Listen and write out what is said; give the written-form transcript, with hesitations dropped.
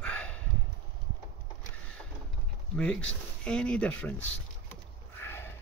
Makes any difference.